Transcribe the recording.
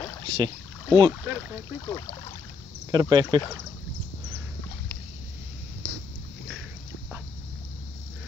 Sí. Un carpa espejo.